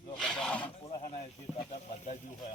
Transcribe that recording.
જો બધા લહણ ફોલે છે ને, જે બધા બધા જેવું હોય.